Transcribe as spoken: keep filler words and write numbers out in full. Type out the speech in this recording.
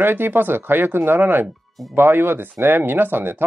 プライオリティパスが解約にならない場合はですね、皆さんね、多